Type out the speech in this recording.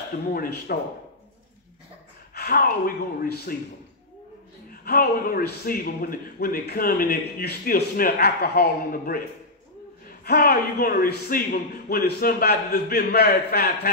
The morning star. How are we going to receive them? How are we going to receive them when they come and you still smell alcohol on the breath? How are you going to receive them when it's somebody that's been married 5 times?